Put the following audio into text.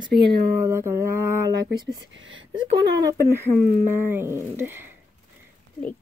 It's beginning to look a lot like Christmas. What's going on up in her mind? Like.